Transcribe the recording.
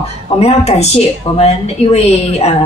我们要感谢我们一位。